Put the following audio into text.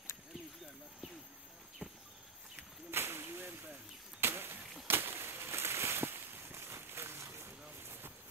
That means you got a lot to do. They're gonna kill you and the batteries. Yep.